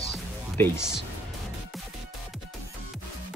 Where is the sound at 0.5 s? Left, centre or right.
Centre.